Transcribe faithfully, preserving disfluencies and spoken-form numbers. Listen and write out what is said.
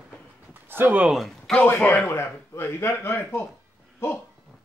Still rolling. Go for it. oh, wait, yeah, I know what happened. Wait, you got it? Go ahead, pull. Pull.